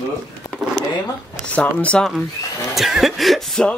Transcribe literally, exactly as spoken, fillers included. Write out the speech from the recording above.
Something, something. Something.